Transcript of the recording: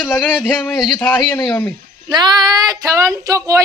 લગ્ન થયા નહીં, હજી થાય નહીં અમે. ના થવાનું તો કોઈ.